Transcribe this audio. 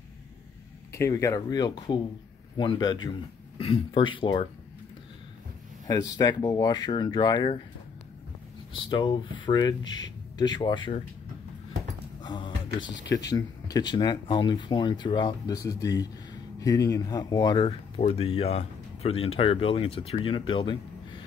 Okay, we got a real cool one bedroom, first floor. Has stackable washer and dryer, stove, fridge, dishwasher. This is kitchen, kitchenette, all new flooring throughout. This is the heating and hot water for the entire building. It's a 3-unit building.